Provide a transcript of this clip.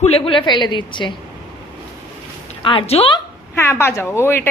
খুলে খুলে ফেলে দিচ্ছে। আর্য, হ্যাঁ বাজাও, ও এটা।